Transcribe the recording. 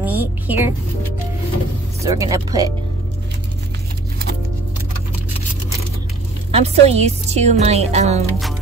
Meat here. So we're gonna put, I'm so used to my